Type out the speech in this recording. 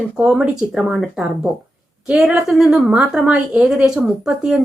Comedy ചിത്രമാണ് turbo. കേരളത്തിൽ നിന്നും മാത്രമായി ഏകദേശം 35